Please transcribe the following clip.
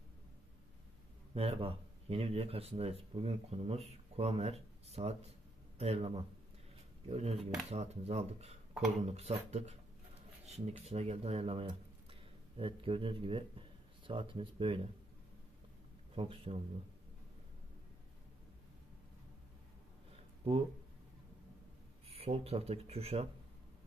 Merhaba, yeni videoya karşınızdayız. Bugün konumuz Coamer saat ayarlama. Gördüğünüz gibi saatimizi aldık, kolunu kısalttık. Şimdi sıra geldi ayarlamaya. Evet, gördüğünüz gibi saatimiz böyle fonksiyonlu. Bu sol taraftaki tuşa